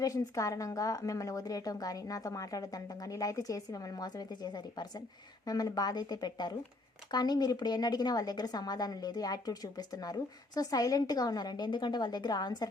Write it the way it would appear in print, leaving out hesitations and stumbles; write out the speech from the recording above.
Situations కారణంగా మిమ్మల్ని వదిలేయటం కానీ, నాతో మాట్లాడొద్దంటం కానీ ఇలా అయితే చేసి మిమ్మల్ని మోసం అయితే చేశారు. ఈ పర్సన్ మిమ్మల్ని బాధ అయితే పెట్టారు. కానీ మీరు ఇప్పుడు ఎన్ని అడిగినా వాళ్ళ దగ్గర సమాధానం లేదు, యాటిట్యూడ్ చూపిస్తున్నారు. సో సైలెంట్గా ఉన్నారండి, ఎందుకంటే వాళ్ళ దగ్గర ఆన్సర్.